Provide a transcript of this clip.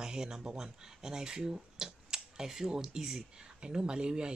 My hair, number one, and I feel uneasy. I know malaria.